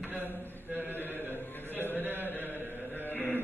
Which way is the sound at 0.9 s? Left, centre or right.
Left.